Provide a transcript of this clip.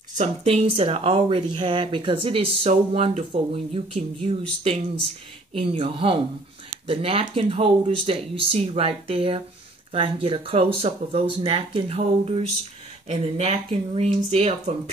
Some things that I already had, because it is so wonderful when you can use things in your home. The napkin holders that you see right there, if I can get a close-up of those napkin holders and the napkin rings, they are from